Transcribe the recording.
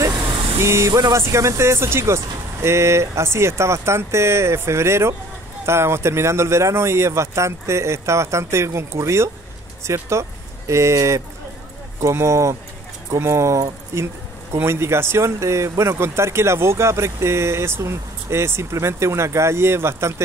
Y bueno, básicamente eso, chicos. Así está bastante febrero, estábamos terminando el verano y está bastante concurrido, ¿cierto? Como indicación, bueno, contar que La Boca es simplemente una calle bastante